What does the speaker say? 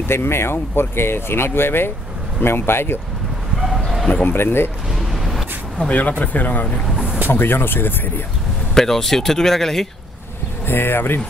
Es mejor, porque si no llueve, mejor para ellos. ¿Me comprende? Hombre, yo la prefiero en abril, aunque yo no soy de feria. Pero si usted tuviera que elegir. Abril.